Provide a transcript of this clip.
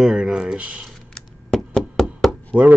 Very nice. Whoever